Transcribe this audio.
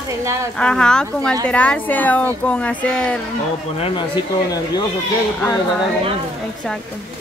Ajá, con alterarse o con hacer... O ponerme así todo nervioso, ¿qué se puede ganar con eso? Exacto.